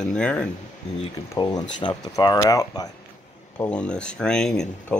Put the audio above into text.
In there, and you can pull and snuff the fire out by pulling the string and